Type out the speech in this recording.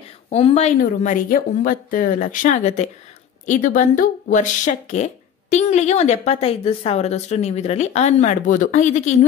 900 ಮರಿಗೆ 9 ಲಕ್ಷ ಆಗುತ್ತೆ. ಇದು ಬಂದು ವರ್ಷಕ್ಕೆ, ತಿಂಗಳಿಗೆ ಒಂದು 75,000ದಷ್ಟು ನೀವು ಇದರಲ್ಲಿ ಅರ್ನ್ ಮಾಡ್ಬೋದು. ಇದಕ್ಕೆ.